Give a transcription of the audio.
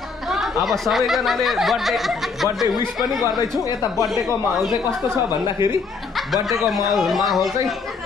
अब सबैजनाले बर्थडे विस पनि गर्दैछौँ। यता बर्थडेको माहौल चाहिँ कस्तो छ भन्दाखेरि बर्थडेको माहौल चाहिँ।